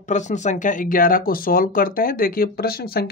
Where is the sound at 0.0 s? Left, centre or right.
Left.